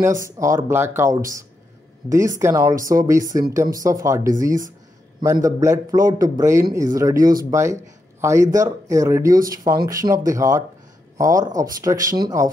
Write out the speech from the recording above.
Or blackouts. These can also be symptoms of heart disease when the blood flow to brain is reduced by either a reduced function of the heart or obstruction of